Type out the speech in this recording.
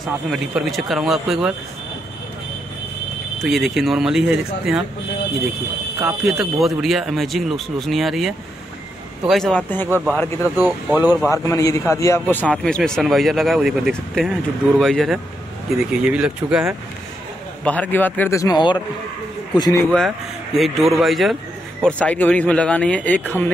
साथ में मैं डीपर भी चेक कराऊंगा आपको एक बार। तो ये देखिए नॉर्मली है, देख सकते हैं आप। ये देखिए काफ़ी हद तक बहुत बढ़िया अमेजिंग रोशनी आ रही है। तो गाइस अब आते हैं एक बार बाहर की तरफ। तो ऑल ओवर बाहर का मैंने ये दिखा दिया आपको। साथ में इसमें सन वाइजर लगा है, वो देखो देख सकते हैं, जो डोर वाइजर है ये देखिए ये भी लग चुका है। बाहर की बात करें तो इसमें और कुछ नहीं हुआ है, यही डोर वाइजर और साइड का इसमें लगा नहीं है। एक हमने।